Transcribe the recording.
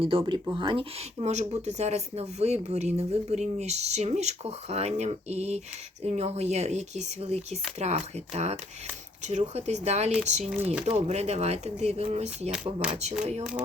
Добрі, погані, і може бути зараз на виборі між чим? Між коханням, і у нього є якісь великі страхи, так? Чи рухатись далі, чи ні. Добре, давайте дивимось, я побачила його.